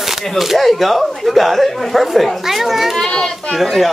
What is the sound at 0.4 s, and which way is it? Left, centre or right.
Speech, centre.